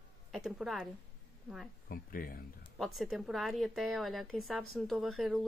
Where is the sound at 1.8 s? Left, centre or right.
Left.